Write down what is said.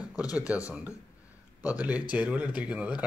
കുറച്ച് വ്യത്യാസമുണ്ട്. അപ്പോൾ അതിൽ ചേരുവകൾ എടുത്തിരിക്കുന്നത്.